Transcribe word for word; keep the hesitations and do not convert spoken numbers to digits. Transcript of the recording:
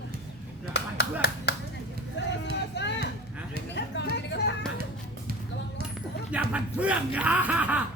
อย่าปั่นเฟื่อง อย่าผัดเฟื่องอย่า